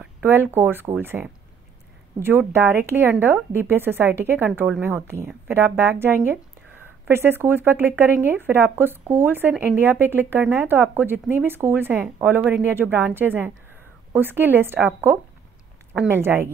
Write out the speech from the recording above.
12 core schools हैं जो directly under DPS society के कंट्रोल में होती हैं। फिर आप बैक जाएंगे, फिर से स्कूल्स पर क्लिक करेंगे, फिर आपको स्कूल्स इन इंडिया पे क्लिक करना है, तो आपको जितनी भी स्कूल्स हैं ऑल ओवर इंडिया जो ब्रांचेज हैं उसकी लिस्ट आपको मिल जाएगी।